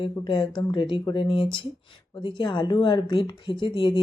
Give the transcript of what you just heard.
কুটে একদম রেডি করে নিয়েছি। ওদিকে আলু আর বিট ভেজে দিয়ে।